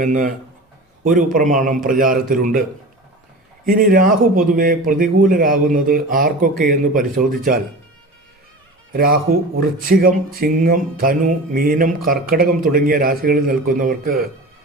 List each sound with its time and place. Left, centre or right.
0.0 s a man's voice: right
3.7 s music: right
8.9 s music: right